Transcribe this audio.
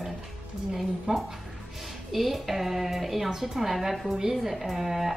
dynamiquement. Et ensuite on la vaporise.